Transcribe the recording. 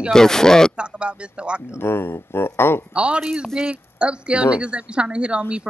The fuck? Talk about Mr. Walker. Bro, All these big upscale niggas that be trying to hit on me from.